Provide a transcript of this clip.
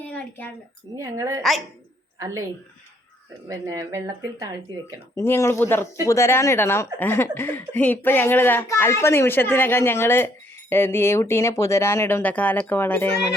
ഇനി ഞങ്ങള് ഐ. അല്ലേ, പിന്നെ വെള്ളത്തിൽ താഴ്ത്തി വെക്കണം. ഇനി ഞങ്ങൾ പുതരാനിടണം. ഇപ്പൊ ഞങ്ങളിതാ അല്പനിമിഷത്തിനകം ഞങ്ങള് ദിയകുട്ടീനെ പുതരാനിടും. ദാ കാലൊക്കെ വളരെ.